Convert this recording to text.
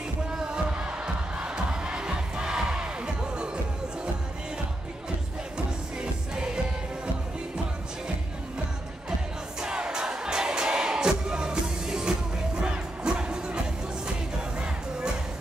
Well, now the girls are lining up because they're pussies. But we punch you in the mouth.